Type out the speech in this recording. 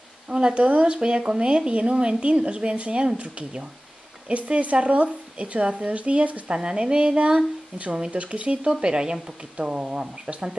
Hola a todos, voy a comer y en un momentín os voy a enseñar un truquillo. Este es arroz hecho hace 2 días que está en la nevera, en su momento exquisito, pero ya un poquito, vamos, bastante.